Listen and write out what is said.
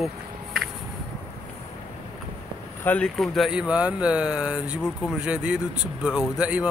خليكم دائما نجيب لكم الجديد وتتبعوا دائما.